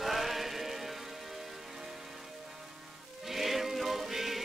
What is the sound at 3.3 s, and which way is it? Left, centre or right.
Music, centre.